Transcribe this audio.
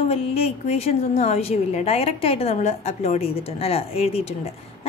വലിയ ഇക്വേഷൻസ് ഒന്നും ആവശ്യമില്ല, ഡയറക്റ്റായിട്ട് നമ്മൾ അപ്ലോഡ് ചെയ്തിട്ടുണ്ട്, അല്ല എഴുതിയിട്ടുണ്ട്.